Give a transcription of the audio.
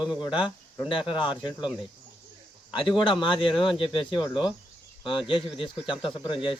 భూమి కూడా 2 ఎకరాల 6 సెంట్లు ఉంది. అది కూడా మాదేను అని చెప్పేసి వాళ్ళు జేసీబీ తీసుకొచ్చి అంతా శుభ్రం చేసి.